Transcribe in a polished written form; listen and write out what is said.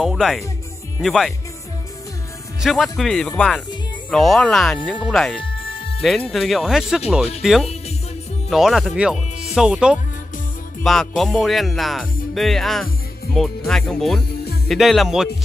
Mẫu đẩy như vậy. Trước mắt quý vị và các bạn, đó là những cấu đẩy đến thương hiệu hết sức nổi tiếng, đó là thương hiệu Sâu Top và có model là BA1204. Thì đây là một